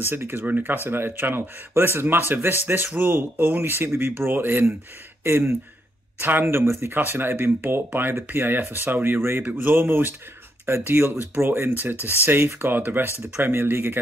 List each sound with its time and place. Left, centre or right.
0.1 s speech: right
0.5 s speech: right
0.8 s speech: right
6.2 s speech: right
9.4 s speech: right